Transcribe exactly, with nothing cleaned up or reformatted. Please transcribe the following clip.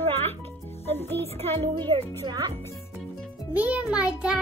Track, and these kind of weird tracks. Me and my dad.